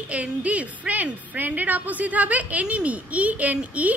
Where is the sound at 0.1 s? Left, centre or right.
Right.